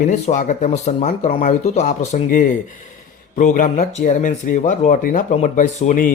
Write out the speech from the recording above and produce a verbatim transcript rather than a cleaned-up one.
સ્વાગત તેમજ સન્માન કરવામાં આવ્યું હતું. તો આ પ્રસંગે પ્રોગ્રામના ચેરમેન શ્રી એવા રોટરીના પ્રમોદભાઈ સોની.